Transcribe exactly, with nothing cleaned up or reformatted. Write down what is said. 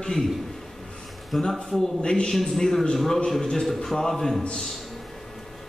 They're not full nations, neither is Russia. It was just a province.